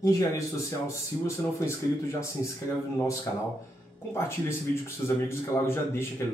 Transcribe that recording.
Engenharia Social. Se você não for inscrito, já se inscreve no nosso canal, compartilha esse vídeo com seus amigos e, claro, já deixa aquele